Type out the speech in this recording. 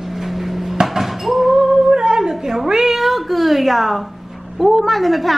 Ooh, that looking real good, y'all. Ooh, my lemon pound.